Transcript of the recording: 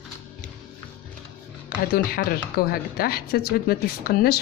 قعدوا نحركو هكذا حتى تعود ما تلصقناش.